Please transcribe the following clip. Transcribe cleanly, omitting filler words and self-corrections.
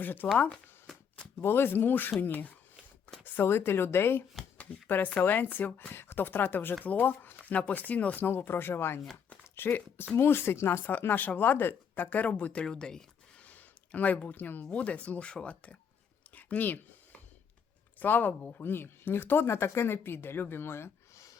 Житла були змушені селити людей, переселенців, хто втратив житло, на постійну основу проживання. Чи змусить нас наша влада таке робити людей? В майбутньому буде змушувати? Ні. Слава Богу, ні. Ніхто на таке не піде, любі мої.